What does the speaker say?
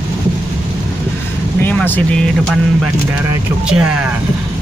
Ini masih di depan Bandara Jogja.